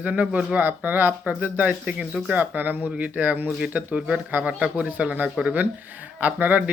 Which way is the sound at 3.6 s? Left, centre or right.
Right.